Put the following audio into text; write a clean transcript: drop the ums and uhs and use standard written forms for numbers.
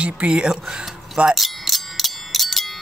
GPU. But.